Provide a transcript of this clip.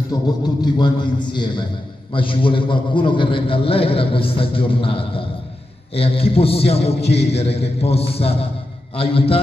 Tutti quanti insieme, ma ci vuole qualcuno che renda allegra questa giornata. E a chi possiamo chiedere che possa aiutare?